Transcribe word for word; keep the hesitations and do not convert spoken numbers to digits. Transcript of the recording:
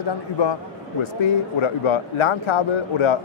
Dann über U S B oder über LAN-Kabel oder